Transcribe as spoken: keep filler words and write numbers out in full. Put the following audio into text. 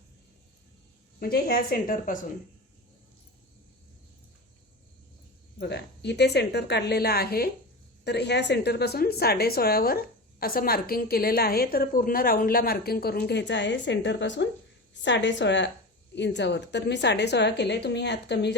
म्हणजे ह्या सेंटरपासून बघा इथे सेंटर काढलेलं आहे. तर ह्या सेंटरपासून साडेसोळावर असं मार्किंग केलेलं आहे. तर पूर्ण राऊंडला मार्किंग करून घ्यायचं आहे सेंटरपासून साडेसोळा इंचावर. तर मी साडेसोळा केले, तुम्ही ह्यात कमी.